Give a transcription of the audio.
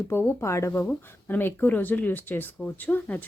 పోవు, పాడవవు, మనం ఎక్కువ రోజులు యూస్ చేసుకోవచ్చు. నచ్చి.